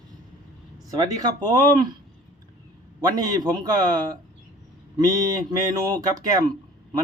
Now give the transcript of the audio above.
สวัสดีครับผม วันนี้ผมก็มีเมนูกับแกล้มมา